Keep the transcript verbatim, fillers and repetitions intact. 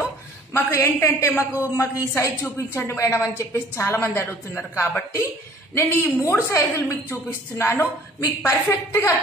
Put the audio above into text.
మాకు ఏంటంటే మాకు మాకు ఈ సైజ్ చూపించండి మేడం అని చెప్పేసి చాలా మంది అడుగుతున్నారు. కాబట్టి నేను ఈ మూడు సైజులు మీకు చూపిస్తున్నాను. మీకు పర్ఫెక్ట్ గా.